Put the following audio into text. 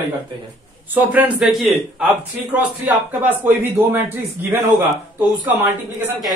करते हैं। So friends देखिए, अब 3 × 3 आपके पास कोई भी दो मैट्रिक्स गिवन होगा तो उसका मल्टीप्लिकेशन।